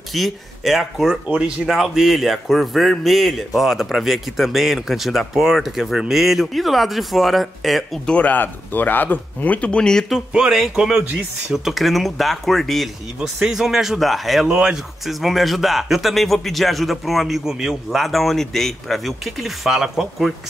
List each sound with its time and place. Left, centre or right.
0.1 s speech: centre
8.1 s speech: centre
10.3 s speech: centre